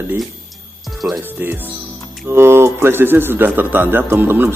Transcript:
Di flash disk. Untuk flash disknya sudah tertancap, teman-teman.